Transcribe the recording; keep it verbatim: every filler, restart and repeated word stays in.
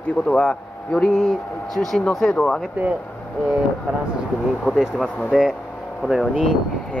っていうことは、より中心の精度を上げて、えー、バランス軸に固定してますので、このように、